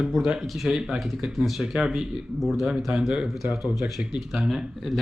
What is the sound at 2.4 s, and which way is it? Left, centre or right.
Speech, centre.